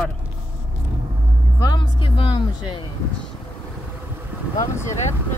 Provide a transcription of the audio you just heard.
Vamos que vamos, gente. Vamos direto pro